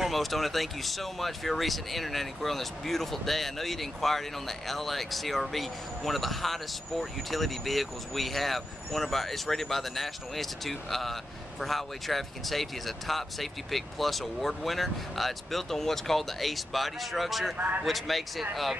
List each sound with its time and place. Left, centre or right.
0.0 s speech: centre
17.6 s a man's voice: right
17.8 s speech: centre